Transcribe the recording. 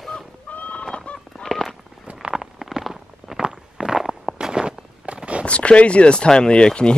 It's crazy this time of the year. Can you